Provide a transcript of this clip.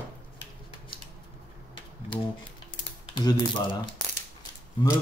Donc, je déballe. Hein. Me